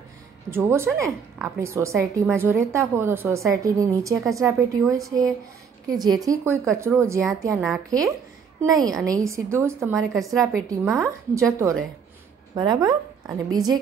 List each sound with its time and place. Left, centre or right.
0.5 s a woman's voice: centre
7.5 s a woman's voice: centre
8.6 s a woman's voice: centre
9.9 s a woman's voice: centre
10.7 s a woman's voice: centre